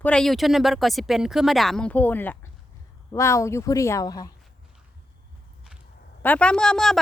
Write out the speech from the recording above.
ผู้ใดอยู่ชนบทก็สิเป็นคือมาดามเมืองโพนล่ะ เว้าอยู่ผู้เดียวค่ะ ไปไปเมื่อ